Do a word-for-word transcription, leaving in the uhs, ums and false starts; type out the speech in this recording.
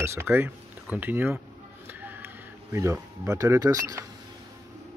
Press OK to continue. We do battery test.